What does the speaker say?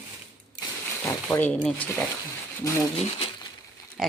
তারপরে এনেছি দেখো মুড়ি।